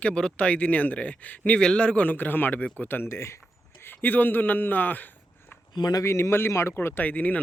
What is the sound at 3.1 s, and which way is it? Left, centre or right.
Speech, left.